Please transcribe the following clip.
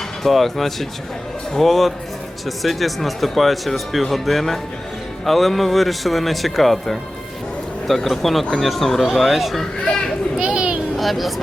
Так, значить, голод чи ситість наступає через півгодини, але ми вирішили не чекати. Так, рахунок, звісно, вражаючий. Але було.